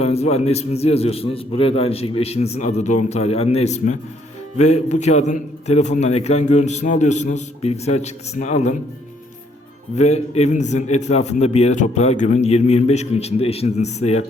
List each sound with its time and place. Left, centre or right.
0.0 s a man's voice: left
9.9 s a man's voice: left